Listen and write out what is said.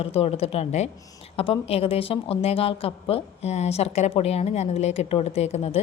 ചേർത്ത് കൊടുത്തിട്ടുണ്ട്. അപ്പം ഏകദേശം 1.25 കപ്പ് ശർക്കര പൊടിയാണ് ഞാനിതിലേക്ക് ഇട്ട് കൊടുത്തേക്കുന്നത്.